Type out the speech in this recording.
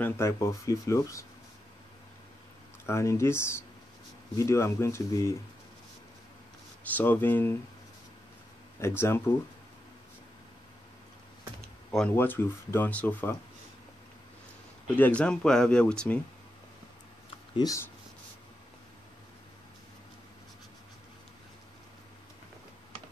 Type of flip-flops, and in this video I'm going to be solving example on what we've done so far. So the example I have here with me is